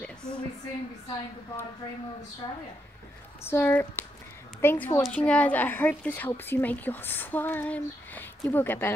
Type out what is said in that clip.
Will we soon be saying goodbye to Dreamworld Australia? So, thanks for watching, guys. I hope this helps you make your slime. You will get better.